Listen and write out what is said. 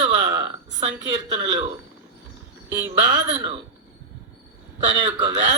సంకీర్తనలో ఈ బాధను, తన యొక్క.